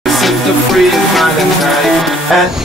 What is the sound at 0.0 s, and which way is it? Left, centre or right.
Music, centre.